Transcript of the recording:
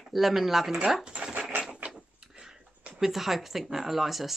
Lemon lavender, with the hope, I think, that Eliza